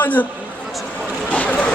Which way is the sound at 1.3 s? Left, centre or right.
Left.